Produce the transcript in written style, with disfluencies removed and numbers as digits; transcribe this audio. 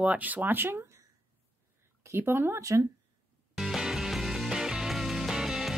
Watch swatching. Keep on watching.